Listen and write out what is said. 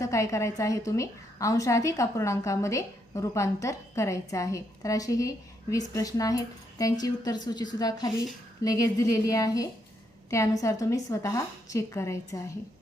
काय करायचं आहे? तुम्ही अंशाधिक अपूर्णांकामध्ये रूपांतर करायचं आहे. तर असे ही 20 प्रश्न आहेत. त्यांची उत्तरसूचीसुद्धा खाली लगेच दिलेली आहे. त्यानुसार तुम्ही स्वतः चेक करायचं आहे.